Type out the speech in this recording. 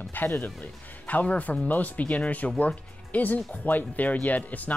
Competitively. However, for most beginners, your work isn't quite there yet. It's not